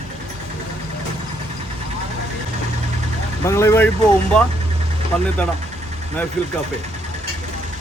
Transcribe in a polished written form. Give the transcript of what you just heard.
ഞങ്ങൾ ഈ വഴി പോകുമ്പോൾ പന്നിത്തടം മെഹഫിൽ കഫേ.